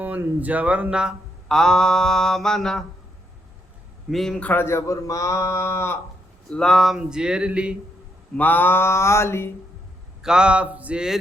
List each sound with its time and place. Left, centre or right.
0.3 s speech: right
1.5 s mantra: centre
4.1 s a man's voice: centre
4.5 s speech: left
4.8 s speech: left
6.5 s mantra: centre
6.9 s speech: centre
8.4 s speech: left
10.2 s speech: centre